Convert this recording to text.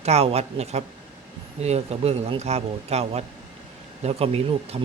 9 วัดนะครับ เรือกระเบื้องหลังคาโบสถ์9วัด แล้วก็มีรูปธรรม